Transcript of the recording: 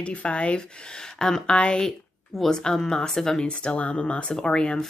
95. I was a massive, I mean, still am a massive REM.